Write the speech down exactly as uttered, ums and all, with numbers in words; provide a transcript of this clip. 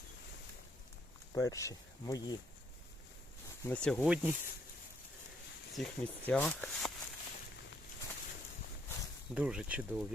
Перші мої на сьогодні в цих місцях дуже чудові.